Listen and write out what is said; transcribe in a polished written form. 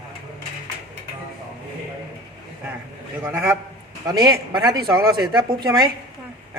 เดี๋ยวก่อนนะครับ ตอนนี้บรรทัดที่ 2 เราเสร็จแล้วปุ๊บใช่ไหม ค่ะ